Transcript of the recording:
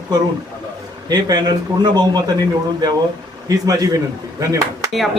करून हे पॅनल पूर्ण बहुमताने निवडून द्यावं, हीच माझी विनंती. धन्यवाद.